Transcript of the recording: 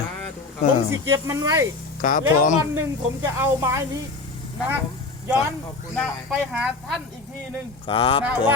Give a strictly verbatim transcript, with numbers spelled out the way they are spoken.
ผมสิเก็บมันไว้ ครับ แล้ว ผม วันหนึ่งผมจะเอาไม้นี้นะฮะย้อนนะไปหาท่านอีกทีหนึ่ง ครับผม นะว่า